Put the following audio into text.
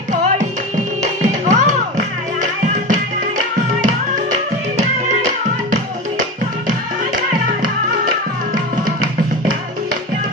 কৰি।